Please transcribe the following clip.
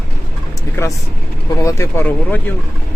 Якраз помолотив пару городів.